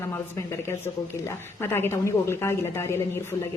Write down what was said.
ನಮ್ಮ ಹಸ್ಬೆಂಡ್ ಬೇರೆ ಕೆಲಸಕ್ಕೆ ಹೋಗಿಲ್ಲ, ಮತ್ತೆ ಹಾಗೆ ಟೌನಿಗೆ ಹೋಗ್ಲಿಕ್ಕೆ ಆಗಿಲ್ಲ, ದಾರಿಯೆಲ್ಲ ನೀರು ಫುಲ್ ಆಗಿ.